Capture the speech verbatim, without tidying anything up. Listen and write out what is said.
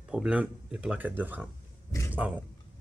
Problème les plaquettes de frein avant.